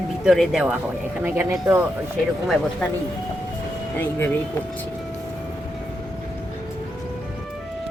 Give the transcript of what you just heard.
ভিতরে দেওয়া হয়। এখানে তো সেরকম ব্যবস্থা নেই, এইভাবেই করছি।